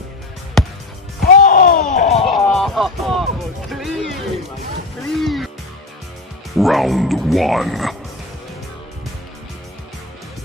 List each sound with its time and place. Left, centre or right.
0.6 s music: centre
1.2 s a sound: left
2.2 s music: centre
5.2 s music: centre
6.5 s speech: centre